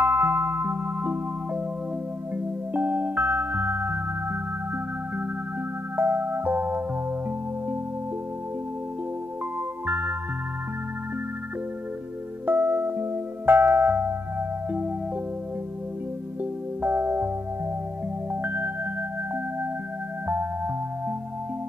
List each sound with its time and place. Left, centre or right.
0.0 s music: right
2.3 s music: right
5.9 s music: right
9.8 s music: right
12.4 s music: right
16.8 s music: right
18.3 s music: right
20.2 s music: right